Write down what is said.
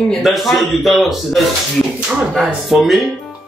That's you. That was that's you. I'm a For me,